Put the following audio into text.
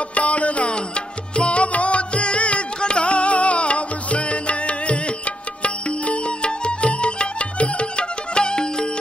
પાળના બાબોજી કઢાવશે ને.